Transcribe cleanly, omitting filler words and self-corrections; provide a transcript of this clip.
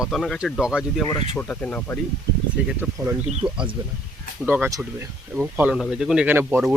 লতানো গাছের ডগা যদি আমরা ছোটাতে না পারি সেক্ষেত্রে ফলন কিন্তু আসবে না, ডগা ছুটবে এবং ফলন হবে। দেখুন এখানে বরবটি।